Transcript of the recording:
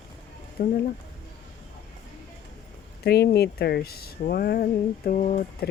Ito na lang. 3 meters. 1, 2, 3.